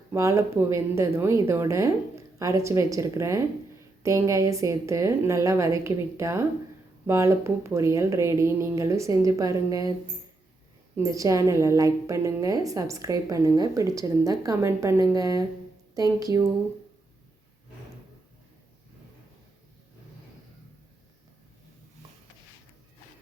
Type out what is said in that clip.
வாழைப்பூ வெந்ததும் இதோட அரைச்சி வச்சுருக்கிற தேங்காயை சேர்த்து நல்லா வதக்கி விட்டால் வாழைப்பூ பொரியல் ரெடி. நீங்களும் செஞ்சு பாருங்கள். இந்த சேனலை லைக் பண்ணுங்கள், சப்ஸ்கிரைப் பண்ணுங்கள், பிடிச்சிருந்தால் கமெண்ட் பண்ணுங்கள். Thank you.